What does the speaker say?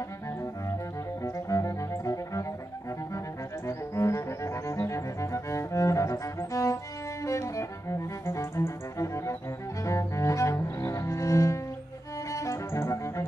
(no speech)